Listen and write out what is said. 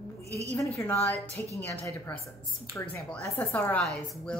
Even if you're not taking antidepressants, for example, SSRIs will